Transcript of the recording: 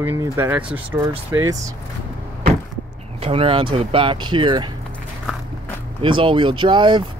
We need that extra storage space. Coming around to the back here is all-wheel drive.